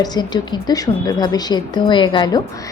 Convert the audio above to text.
পার্সেন্টও কিন্তু সুন্দরভাবে সেদ্ধ হয়ে গেল।